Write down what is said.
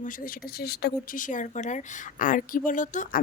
তোমার সাথে সেটা চেষ্টা করছি শেয়ার করার। আর কি বলতো?